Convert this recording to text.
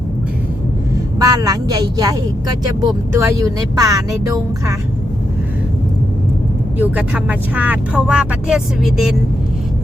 บ้านหลังใหญ่ ๆ ก็จะบ่มตัวอยู่ในป่าในดงค่ะ อยู่กับธรรมชาติ เพราะว่าประเทศสวีเดน